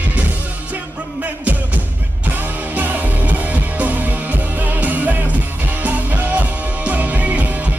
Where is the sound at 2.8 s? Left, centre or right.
Right.